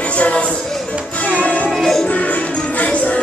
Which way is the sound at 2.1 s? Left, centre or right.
Left.